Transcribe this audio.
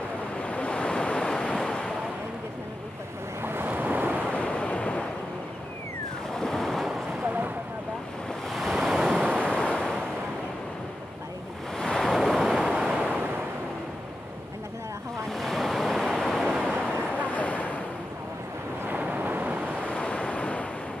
Anak na hawan.